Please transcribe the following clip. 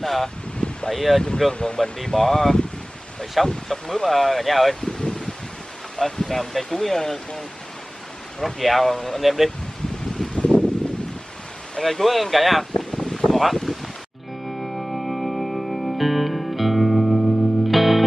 Bẫy chim rừng, còn mình đi bỏ bẫy sóc, sóc mướp cả nhà ơi. Làm cây chuối rót vào anh em đi. Ăn cây chuối cả nhà. Ngọt lắm.